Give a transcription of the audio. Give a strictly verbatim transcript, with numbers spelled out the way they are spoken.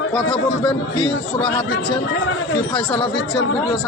কথা বলবেন, কি সুরাহা দিচ্ছেন, কি ফায়সালা দিচ্ছেন বিডিও।